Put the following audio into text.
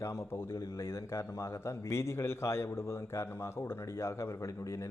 கிராம பகுதிகளில் இல்லை. இதன் காரணமாகத்தான் வீதிகளில் காய விடுவதன் காரணமாக உடனடியாக அவர்களினுடைய நெல்